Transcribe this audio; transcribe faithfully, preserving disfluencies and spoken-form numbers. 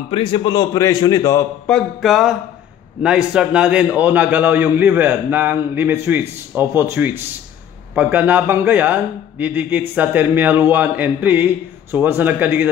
Ang principle operation nito, pagka na-start natin o nagalaw yung lever ng limit switch o foot switch. Pagka nabangga yan, didikit sa terminal one and three. So once na nagkadikit